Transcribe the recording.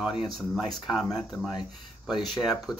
Audience and a nice comment that my buddy Shab put